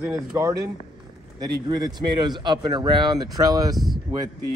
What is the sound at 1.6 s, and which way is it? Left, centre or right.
Speech, centre.